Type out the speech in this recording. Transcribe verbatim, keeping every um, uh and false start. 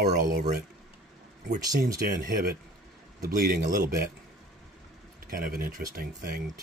All over it, which seems to inhibit the bleeding a little bit. Kind of an interesting thing.